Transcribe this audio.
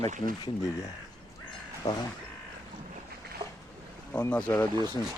Mümkün değil ya. Bakın. Ondan sonra diyorsunuz.